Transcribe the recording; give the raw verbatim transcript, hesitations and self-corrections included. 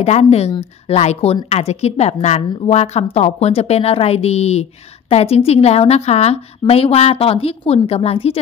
ด้านหนึ่งหลายคนอาจจะคิดแบบนั้นว่าคำตอบควรจะเป็นอะไรดีแต่จริงๆแล้วนะคะไม่ว่าตอนที่คุณกำลังที่จะ